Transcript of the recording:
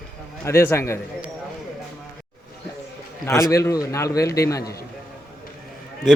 అదే సంగతి. 4,000 డిమాండ్ చేసి.